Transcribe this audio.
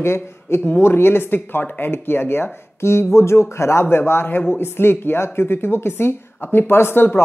एक more realistic thought add किया गया कि वो जो खराब व्यवहार है वो इसलिए किया क्योंकि वो किसी अपनी पर्सनल।